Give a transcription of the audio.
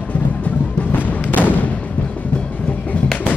(no speech)